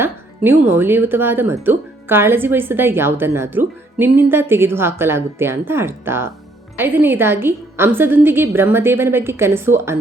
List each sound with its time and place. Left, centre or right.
0.0 s speech: centre